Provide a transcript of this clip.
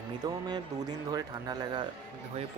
এমনিতেও আমার দুদিন ধরে ঠান্ডা লাগা হয়ে।